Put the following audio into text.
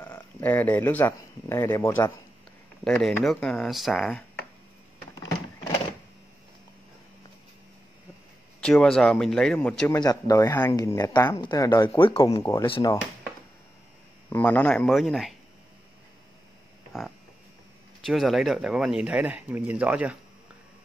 Đây là để nước giặt, đây là để bột giặt, đây để nước xả. Chưa bao giờ mình lấy được một chiếc máy giặt đời 2008, tức là đời cuối cùng của National, mà nó lại mới như này. Chưa bao giờ lấy được. Để các bạn nhìn thấy này, mình nhìn rõ chưa?